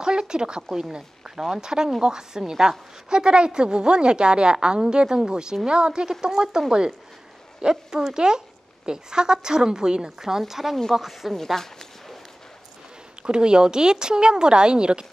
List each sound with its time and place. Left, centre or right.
0.0 s a woman's voice: centre
7.7 s a woman's voice: centre
11.3 s a sound: centre
13.2 s a woman's voice: right